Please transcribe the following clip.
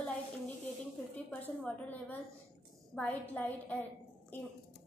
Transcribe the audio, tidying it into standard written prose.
Light indicating 50% water level, white light in.